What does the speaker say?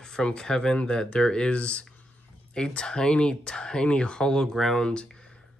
From Kevin that there is a tiny, tiny hollow ground.